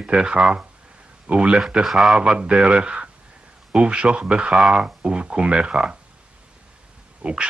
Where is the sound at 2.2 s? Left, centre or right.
Centre.